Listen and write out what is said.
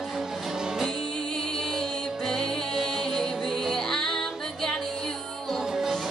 Me, baby, I've got you.